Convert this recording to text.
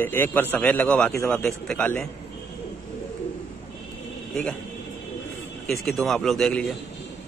एक पर सफ़ेद लगा, बाकी सब आप देख सकते हैं काले हैं, ठीक है। इसकी दुम आप लोग देख लीजिए।